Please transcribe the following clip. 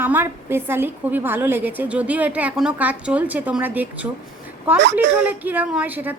আমার স্পেশালি খুবই ভালো লেগেছে। যদিও এটা এখনও কাজ চলছে, তোমরা দেখছো। কমপ্লিট হলে কীরকম হয় সেটা।